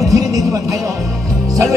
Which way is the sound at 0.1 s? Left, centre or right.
Right.